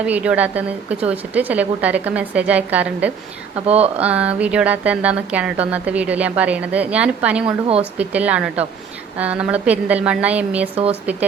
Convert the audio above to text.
Video ഇടാത്തതെന്നൊക്കെ ചോദിച്ചിട്ട് ചില കൂട്ടുകാരൊക്കെ മെസ്സേജ് അയക്കാറുണ്ട്. അപ്പോൾ വീഡിയോ ഇടാത്ത എന്താണെന്നൊക്കെയാണ് കേട്ടോ ഇന്നത്തെ വീഡിയോയിൽ ഞാൻ പറയണത്. ഞാനിപ്പനെയും കൊണ്ട് ഹോസ്പിറ്റലിലാണ് കേട്ടോ. നമ്മൾ പെരിന്തൽമണ്ണ MES.